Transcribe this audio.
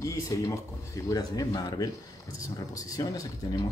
Y seguimos con las figuras de Marvel. Estas son reposiciones. Aquí tenemos